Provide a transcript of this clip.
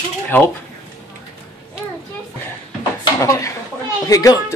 Help. Okay. Okay, go.